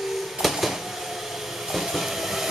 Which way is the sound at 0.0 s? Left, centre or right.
Centre.